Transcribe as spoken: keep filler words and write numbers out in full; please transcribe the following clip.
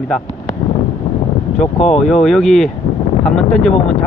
좋고 요 여기 한번 던져보면.